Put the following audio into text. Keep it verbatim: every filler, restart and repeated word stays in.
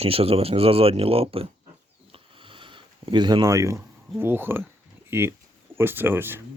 Точніше, за верхні, за задні лапи. Відгинаю вуха і ось це ось.